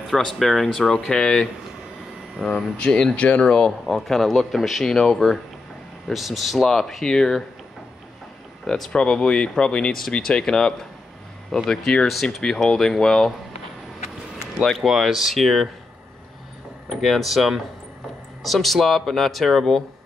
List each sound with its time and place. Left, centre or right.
0.1 s speech: centre
3.2 s speech: left
3.4 s speech: left
3.8 s speech: centre
4.8 s speech: centre
6.1 s speech: centre
8.9 s speech: centre
14.8 s speech: centre
16.9 s speech: centre